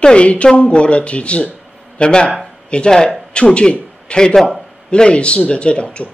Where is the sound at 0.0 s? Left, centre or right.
Left.